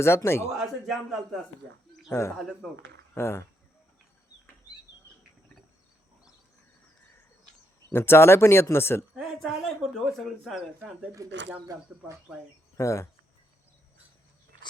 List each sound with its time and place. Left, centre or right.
0.0 s speech: left
0.5 s a man's voice: centre
2.0 s speech: left
2.4 s speech: centre
3.2 s speech: left
7.9 s speech: left
9.1 s speech: centre
11.2 s speech: right
12.7 s speech: left